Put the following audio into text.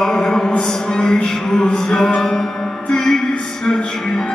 Я услышу за тысячи.